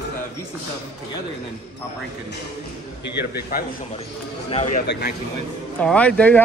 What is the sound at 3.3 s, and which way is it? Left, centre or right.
A man's voice, left.